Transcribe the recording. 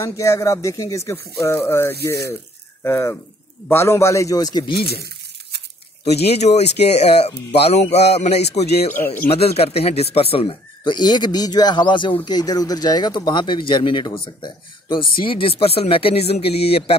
क्या है, अगर आप देखेंगे इसके ये बालों वाले जो इसके बीज हैं, तो ये जो इसके बालों का मैंने इसको ये मदद करते हैं डिस्पर्सल में। तो एक बीज जो है हवा से उड़ के इधर उधर जाएगा तो वहां पे भी जर्मिनेट हो सकता है। तो seed dispersal mechanism के लिए ये।